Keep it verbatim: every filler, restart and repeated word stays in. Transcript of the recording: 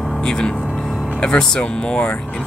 Even ever so more.